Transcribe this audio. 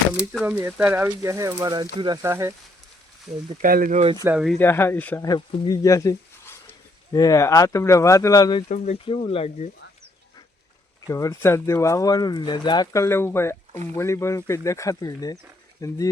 તો મિત્રો, અમે અત્યારે આવી ગયા છે અમારા અધૂરા સાહેબ. કાલે જો એટલા વીરા સાહેબ પૂગી ગયા છે. એ આ તમને વાદળા જોઈ તમને કેવું લાગે કે વરસાદ જેવું આવવાનું ને ઝાકળ લેવું ભાઈ, આમ બોલી બનું કંઈ દેખાતું નહીં.